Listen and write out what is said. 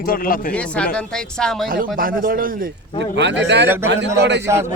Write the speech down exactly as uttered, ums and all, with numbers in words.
हे साधारणतः एक सहा महिन्यापर्यंत. फांदी डायरेक्ट फांदी तोडायची.